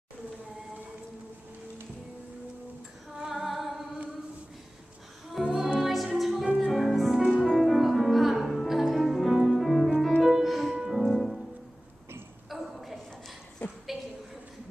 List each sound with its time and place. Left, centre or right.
3.2 s female singing: centre
5.4 s music: centre
6.4 s music: centre
6.7 s music: centre
12.4 s a sound: centre